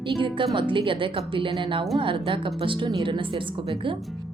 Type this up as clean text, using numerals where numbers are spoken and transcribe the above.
ಈಗ ಇದಕ್ಕೆ ಮೊದಲಿಗೆ ಅದೇ ಕಪ್ಪಿಲ್ಲೇನೆ ನಾವು ಅರ್ಧ ಕಪ್ಪಷ್ಟು ನೀರನ್ನು ಸೇರಿಸ್ಕೋಬೇಕು.